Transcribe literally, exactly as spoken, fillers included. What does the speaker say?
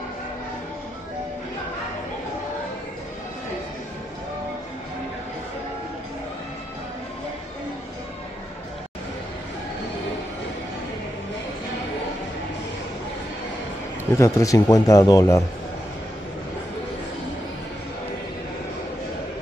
Esta tres cincuenta dólares.